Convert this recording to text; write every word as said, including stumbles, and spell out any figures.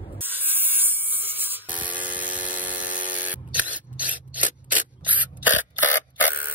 (no speech)